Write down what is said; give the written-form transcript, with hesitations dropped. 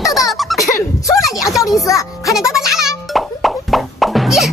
豆豆，出来也要叫零食，快点乖乖拿来。